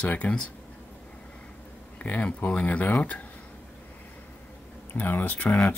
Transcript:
Seconds. Okay, I'm pulling it out. Now let's try not